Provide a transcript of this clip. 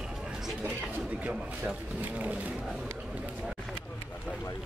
Tiga, Mas. Siap.